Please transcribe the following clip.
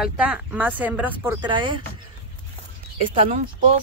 Falta más hembras por traer. Están un poco.